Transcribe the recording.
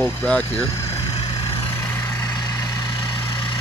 Poke back here.